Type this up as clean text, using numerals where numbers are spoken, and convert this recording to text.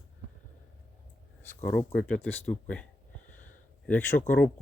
З коробкою п'ятиступкою. Якщо коробку